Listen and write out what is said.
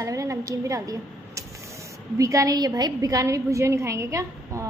मैंने नमकीन भी डाल दिया। बीकानेरी है भाई, बीकानेरी भुजिया नहीं खाएंगे क्या?